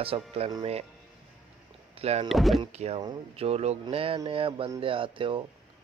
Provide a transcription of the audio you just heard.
Of clan में clan open किया हूँ। जो लोग नया नया बंदे आते हो।